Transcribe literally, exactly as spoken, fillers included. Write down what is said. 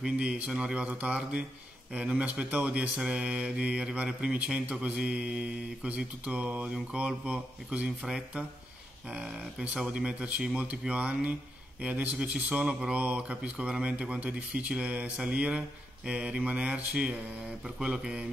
Quindi sono arrivato tardi, eh, non mi aspettavo di essere, di arrivare ai primi cento così, così tutto di un colpo e così in fretta, eh, pensavo di metterci molti più anni e adesso che ci sono però capisco veramente quanto è difficile salire e rimanerci, è per quello che mi